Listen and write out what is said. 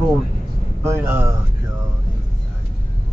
Oh, God.